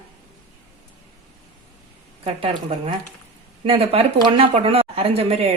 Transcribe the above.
கரெக்டாக இருக்கும் பாருங்க. இன்னும் அந்த பருப்பு ஒன்றா போட்டோன்னா அரைஞ்ச மாதிரி.